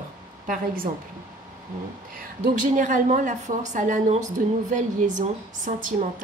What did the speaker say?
par exemple. Donc généralement, la force à l'annonce de nouvelles liaisons sentimentales.